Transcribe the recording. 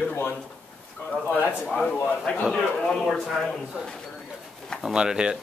Good one. Oh, that's a good one. I can do it one more time. And let it hit.